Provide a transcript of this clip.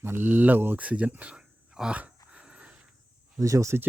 നല്ല ഓക്സിജൻ. അത് ശ്വസിച്ച്.